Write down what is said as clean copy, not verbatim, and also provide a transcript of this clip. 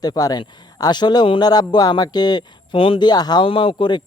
পারেন। আসলে ওনার আব্বু আমাকে ফোন দিয়ে হাউমাউ করে।